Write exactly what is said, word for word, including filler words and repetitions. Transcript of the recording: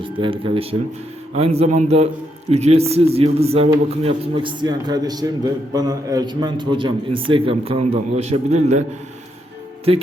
Değerli kardeşlerim. Aynı zamanda ücretsiz yıldızlama bakımı yaptırmak isteyen kardeşlerim de bana Ercüment Hocam Instagram kanalından ulaşabilirler. Tek